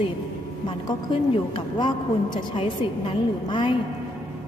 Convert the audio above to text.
สิทธิ์ มันก็ขึ้นอยู่กับว่าคุณจะใช้สิทธิ์นั้นหรือไม่